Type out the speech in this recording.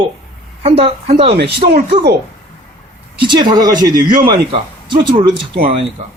한 다음에 시동을 끄고 기체에 다가가셔야 돼요. 위험하니까. 트로틀 올려도 작동 안 하니까.